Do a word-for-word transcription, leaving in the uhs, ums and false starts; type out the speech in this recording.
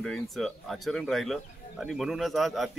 मंडळींचं आचरण राहिलं आणि म्हणूनच आज अति.